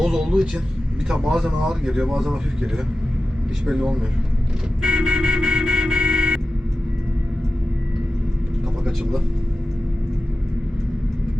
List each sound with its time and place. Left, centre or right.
0.0 s vehicle: centre
1.0 s speech: centre
4.9 s vehicle: right